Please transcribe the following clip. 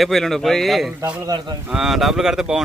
రేపు ఎల్లుండి పోయి డబ్బులు కడితే బాగుంటుంది.